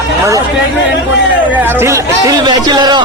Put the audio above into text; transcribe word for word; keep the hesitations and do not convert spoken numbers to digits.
Still still bachelor.